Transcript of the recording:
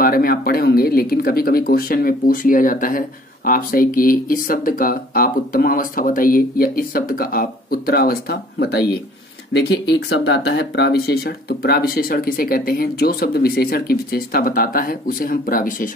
बारे में आप पढ़े होंगे, लेकिन कभी कभी क्वेश्चन में पूछ लिया जाता है आपसे कि इस शब्द का आप उत्तमावस्था बताइए या इस शब्द का आप उत्तरावस्था बताइए। देखिए, एक शब्द आता है प्रविशेषण। तो प्रविशेषण किसे कहते हैं? जो शब्द विशेषण की विशेषता बताता है उसे हम प्रविशेषण।